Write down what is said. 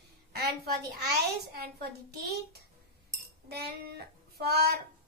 And for the eyes and for the teeth. Then for